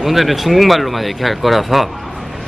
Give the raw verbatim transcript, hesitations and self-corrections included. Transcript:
오늘은 중국말로만 얘기할 거라서.